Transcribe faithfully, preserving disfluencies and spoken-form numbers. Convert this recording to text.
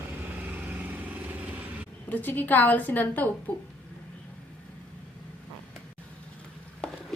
రుచికి కావలసినంత ఉప్పు.